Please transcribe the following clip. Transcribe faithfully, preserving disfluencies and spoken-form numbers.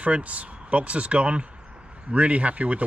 Difference, box has gone. Really happy with the